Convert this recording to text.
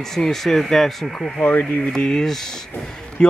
You see they have some cool horror DVDs. You